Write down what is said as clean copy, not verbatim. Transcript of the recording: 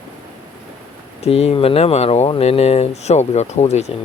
ဒီမနက်မှာတော့နည်းနည်းလျှော့ပြီးတော့ထိုးစေချင်။